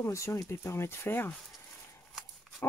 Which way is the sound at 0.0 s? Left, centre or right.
Left.